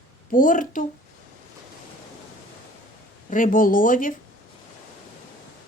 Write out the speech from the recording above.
Порту, риболовів.